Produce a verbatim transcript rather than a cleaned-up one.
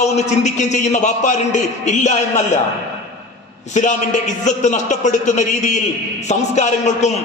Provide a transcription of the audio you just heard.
എന്ന് ചിന്തിക്കുകയും ചെയ്യുന്ന വാപ്പാരുണ്ട്, ഇല്ല എന്നല്ല. ഇസ്ലാമിന്റെ ഇസ്സത്ത് നഷ്ടപ്പെടുത്തുന്ന രീതിയിൽ സംസ്കാരങ്ങൾക്കും.